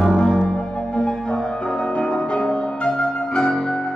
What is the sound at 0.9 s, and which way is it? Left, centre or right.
Music, left.